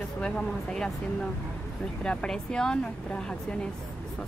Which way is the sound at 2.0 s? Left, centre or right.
Centre.